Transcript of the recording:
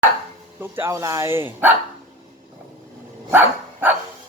ลูกจะเอาอะไร